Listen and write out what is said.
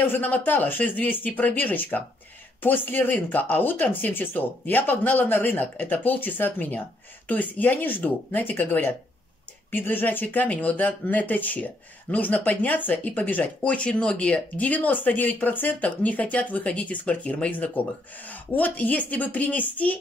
Уже намотала 6200 пробежечка после рынка, а утром в 7 часов я погнала на рынок, это полчаса от меня. То есть я не жду, знаете, как говорят, під лежачий камень вода не тече. Нужно подняться и побежать. Очень многие, 99% не хотят выходить из квартир моих знакомых. Вот если бы принести.